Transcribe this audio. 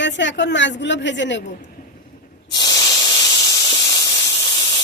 আছে, এখন মাছগুলো ভেজে নেব।